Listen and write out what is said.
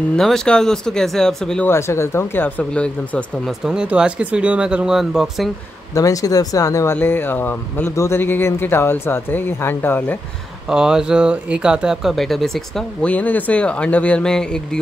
नमस्कार दोस्तों, कैसे हैं आप सभी लोग। आशा करता हूं कि आप सभी लोग एकदम स्वस्थ और मस्त होंगे। तो आज की इस वीडियो में मैं करूंगा अनबॉक्सिंग दमेंश की तरफ से आने वाले मतलब दो तरीके के इनके टावल्स आते हैं। ये हैंड टावल है और एक आता है आपका बेटर बेसिक्स का, वही है ना जैसे अंडरवियर में एक।